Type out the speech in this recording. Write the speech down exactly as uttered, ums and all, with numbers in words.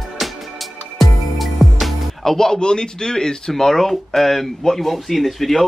And what I will need to do is tomorrow, um, what you won't see in this video